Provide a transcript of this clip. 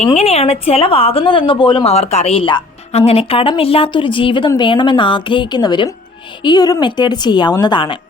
എങ്ങനെയാണ് ചെലവാകുന്നതെന്ന് പോലും അവർക്കറിയില്ല. അങ്ങനെ കടമില്ലാത്തൊരു ജീവിതം വേണമെന്ന് ആഗ്രഹിക്കുന്നവരും ഈ ഒരു മെത്തേഡ് ചെയ്യാവുന്നതാണ്.